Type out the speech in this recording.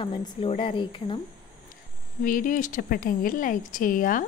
കമൻസിലൂടെ അറിയിക്കണം. വീഡിയോ ഇഷ്ടപ്പെട്ടെങ്കിൽ ലൈക്ക് ചെയ്യുക.